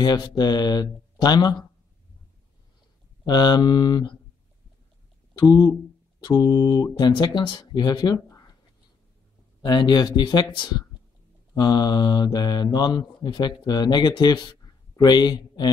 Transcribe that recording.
Have the timer, 2 to 10 seconds you have here, and you have the effects, the non-effect, negative, gray,